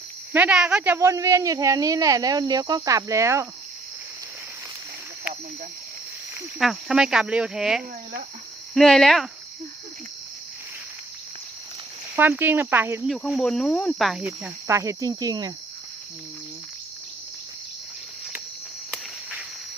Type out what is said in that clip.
แม่ดาก็จะวนเวียนอยู่แถวนี้แหละ แล้วเดี๋ยวก็กลับแล้ว จะกลับเหมือนกัน อ้าวทำไมกลับเร็วแท้ เหนื่อยแล้ว เหนื่อยแล้ว ความจริงนะป่าเห็ดมันอยู่ข้างบนนู้นป่าเห็ดนะป่าเห็ดจริงๆนะ อืม